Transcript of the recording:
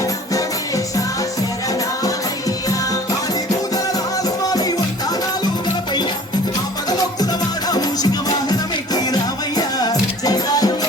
గణేశ శరణాలయ్యా. ఆది పూజల స్వామి వందనాలు గణపయ్య, ఆపద మొక్కుల వాడ మూషిక వాహనమెక్కి రావయ్యా. జగాలు.